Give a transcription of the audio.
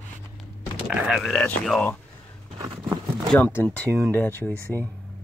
I have it actually all jumped and tuned, actually, see?